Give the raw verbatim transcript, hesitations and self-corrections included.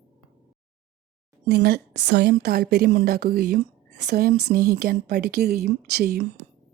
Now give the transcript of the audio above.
നിങ്ങൾ സ്വയം താൽപ്പര്യമുണ്ടാക്കുകയും സ്വയം സ്നേഹിക്കാൻ പഠിക്കുകയും ചെയ്യും.